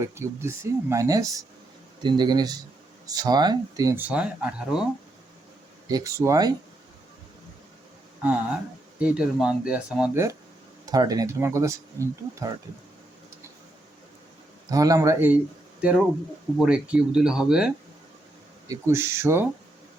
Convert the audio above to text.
Cube দিচ্ছি, minus তিন দুগুণে ছয়, তিন ছয় 18 এক্স ওয়াই। আর এইটার মান দেওয়া আছে আমাদের 13, এটার মান কত আছে? ইন্টু 13। তাহলে আমরা এই 13 উপরে কিউব দিলে হবে 2100।